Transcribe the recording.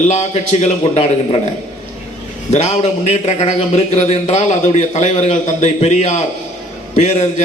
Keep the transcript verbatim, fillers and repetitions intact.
எல்லா கட்சிகளும் கொண்டாடுகின்றன. திராவிட முன்னேற்ற கழகம் இருக்கிறது என்றால் அதனுடைய தலைவர்கள் தந்தை பெரியார், பேரறிஞர்.